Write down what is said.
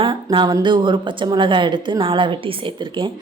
நான் வந்து ஒரு பச்சை மிளகாய் எடுத்து நாலாக வெட்டி சேர்த்துருக்கேன்.